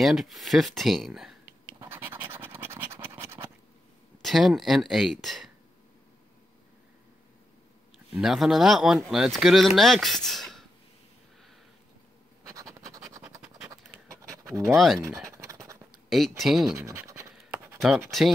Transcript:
And 15. 10 and 8. Nothing on that one. Let's go to the next. 1, 18, 13.